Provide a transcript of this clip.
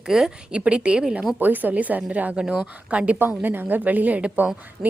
இப்படி தேவையில்லாமல் போய் சொல்லி சரண்டர் ஆகணும்? கண்டிப்பாக உன்னை நாங்கள் வெளியில் எடுப்போம். நீ.